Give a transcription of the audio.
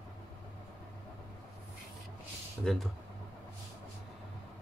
Macam tu.